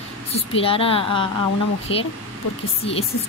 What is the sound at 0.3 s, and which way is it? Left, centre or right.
Speech, centre.